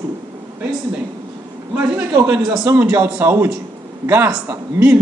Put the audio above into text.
Pense bem. Imagina que a Organização Mundial de Saúde gasta milhões.